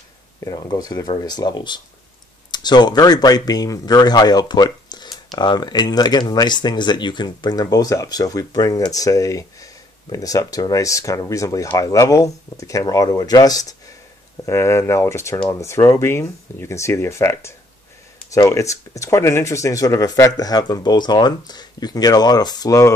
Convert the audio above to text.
and go through the various levels. So very bright beam, very high output. And again, the nice thing is that you can bring them both up. So if we bring, let's say, bring this up to a nice kind of reasonably high level, let the camera auto adjust, and now I'll just turn on the throw beam, and you can see the effect. So it's quite an interesting sort of effect to have them both on. You can get a lot of flow.